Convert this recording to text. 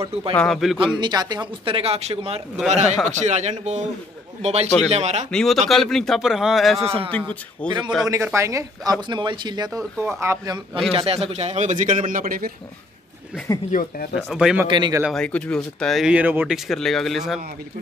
2.0। हाँ, बिल्कुल। हम नहीं चाहते हम उस तरह का अक्षय कुमार दोबारा आए, पक्षी राजन वो मोबाइल छीन ले हमारा। नहीं, वो तो काल्पनिक था, पर हाँ ऐसा समथिंग कुछ हो सकता है। फिर हम वो लोग नहीं कर पाएंगे। आप उसने मोबाइल छीन लिया तो आप हम नहीं चाहते ऐसा कुछ आए, हमें वजीकरण बनना पड़े फिर। ये होता है तो भाई मैकेनिकल है भाई, कुछ भी हो सकता है। ये रोबोटिक्स कर लेगा अगले साल। हाँ, बिल्कुल।